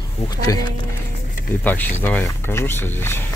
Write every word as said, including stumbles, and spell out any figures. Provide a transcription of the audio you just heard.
Ух ты. Итак, сейчас давай я покажу, что здесь.